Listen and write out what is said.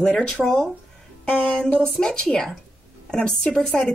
Glitter Troll and little Smidge here. And I'm super excited.